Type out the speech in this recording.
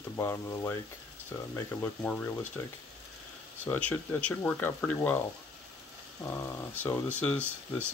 The bottom of the lake to make it look more realistic. So that should work out pretty well. So this is